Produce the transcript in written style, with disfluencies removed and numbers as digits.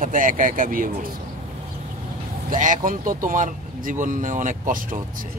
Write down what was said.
সাথে একা একা বিয়ে করছো, তো এখন তো তোমার জীবনে অনেক কষ্ট হচ্ছে।